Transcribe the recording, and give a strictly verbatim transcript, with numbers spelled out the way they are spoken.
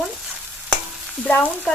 Brown.